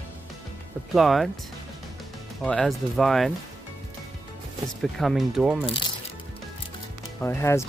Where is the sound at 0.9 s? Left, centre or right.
Centre.